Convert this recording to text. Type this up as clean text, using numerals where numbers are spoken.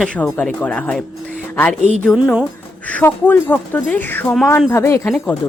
সহকারে করা হয়। আর এই জন্য সকল ভক্তদের সমানভাবে এখানে কদর।